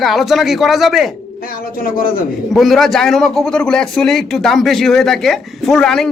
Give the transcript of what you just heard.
আলোচনা কি করা যাবে? হ্যাঁ, আলোচনা করা যাবে। বন্ধুরা, জায়নোমা কবুতরগুলো অ্যাকচুয়ালি একটু দাম বেশি হয়ে থাকে, ফুল রানিং।